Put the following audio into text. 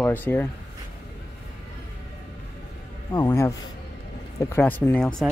Bars here. Oh, we have the Craftsman nail set.